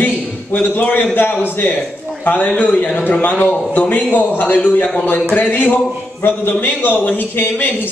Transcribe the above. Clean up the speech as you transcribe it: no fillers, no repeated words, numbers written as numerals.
Where the glory of God was there. Aleluya. Nuestro hermano Domingo, aleluya, cuando entré dijo, Brother Domingo, when he came in, he